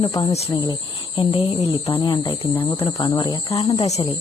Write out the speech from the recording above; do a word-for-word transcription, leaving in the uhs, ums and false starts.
ഉപ്പാന്ന് വെച്ചിട്ടുണ്ടെങ്കിൽ എന്റെ വല്യപ്പാനെയാണ് തിന്നാങ്കുത്തനുപ്പാന്ന് പറയുക. കാരണം എന്താ വെച്ചാൽ.